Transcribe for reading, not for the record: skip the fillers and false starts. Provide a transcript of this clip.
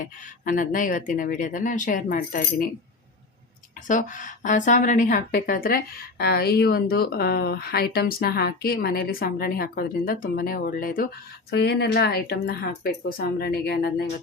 ಅನ್ನೋದನ್ನ ಇವತ್ತಿನ ವಿಡಿಯೋದಲ್ಲಿ ನಾನು ಶೇರ್ ಮಾಡ್ತಾಯಿದ್ದೀನಿ. ಸೊ ಸಾಂಬ್ರಾಣಿ ಹಾಕಬೇಕಾದ್ರೆ ಈ ಒಂದು ಐಟಮ್ಸ್ನ ಹಾಕಿ ಮನೇಲಿ ಸಾಂಬ್ರಾಣಿ ಹಾಕೋದ್ರಿಂದ ತುಂಬಾ ಒಳ್ಳೆಯದು. ಸೊ ಏನೆಲ್ಲ ಐಟಮ್ನ ಹಾಕಬೇಕು ಸಾಂಬ್ರಾಣಿಗೆ ಅನ್ನೋದನ್ನ ಇವತ್ತು.